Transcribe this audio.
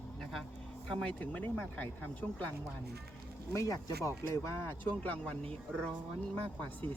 นะคะทำไมถึงไม่ได้มาถ่ายทำช่วงกลางวัน ไม่อยากจะบอกเลยว่าช่วงกลางวันนี้ร้อนมากกว่า